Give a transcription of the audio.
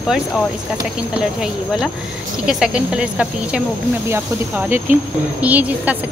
Purse. और इसका second colour जो है ये वाला, ठीक है। सेकंड कलर इसका पीच है, वो भी मैं अभी आपको दिखा देती हूँ। ये जिसका।